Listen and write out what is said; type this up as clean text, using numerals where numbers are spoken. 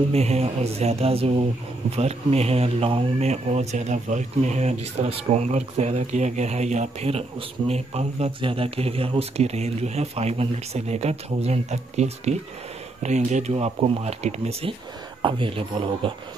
में है और ज़्यादा जो वर्क में है, लॉन्ग में और ज़्यादा वर्क में है, जिस तरह स्टोन वर्क ज़्यादा किया गया है या फिर उसमें पर्ल वर्क ज़्यादा किया गया है, उसकी रेंज जो है 500 से लेकर 1000 तक की इसकी रेंज है जो आपको मार्केट में से अवेलेबल होगा।